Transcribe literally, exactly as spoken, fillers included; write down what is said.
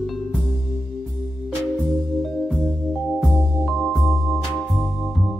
(no speech)